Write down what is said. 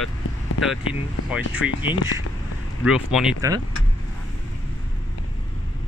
13.3 inch roof monitor.